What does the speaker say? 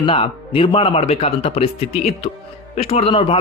ನಿರ್ಮಾಣ ಮಾಡಬೇಕಾದಂಥ ಪರಿಸ್ಥಿತಿ ಇತ್ತು. ವಿಷ್ಣುವರ್ಧನ್ ಅವರು ಬಹಳ